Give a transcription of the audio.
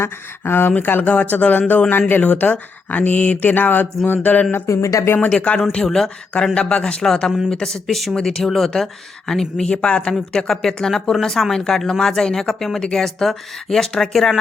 मी काल गव्हाचं दळण दळून आणलेलं होतं आणि ते ना दळण ना मी डब्यामध्ये काढून ठेवलं, कारण डब्बा घासला होता म्हणून मी तसंच पिशवीमध्ये ठेवलं होतं. आणि मी हे पाहता मी त्या कप्प्यातलं ना पूर्ण सामान काढलं. माझं आहे ना ह्या कप्प्यामध्ये काय असतं, एक्स्ट्रा किराणा.